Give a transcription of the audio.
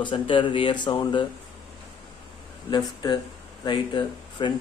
Centre, rear sound, left, right, front.